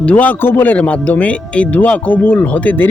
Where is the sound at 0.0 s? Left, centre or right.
Left.